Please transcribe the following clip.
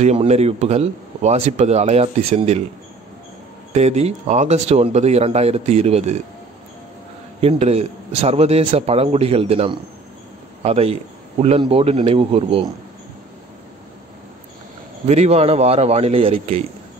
முன்னறிவிப்புகள் வாசிப்பது அலையாத்தி செந்தில். தேதி ஆகஸ்ட் 9, 2020. இன்று சர்வதேச பழங்குடிகள் தினம். அதை உள்ளன்போடு நினைவு கூர்வோம். விரிவான வார வானிலை அறிக்கை.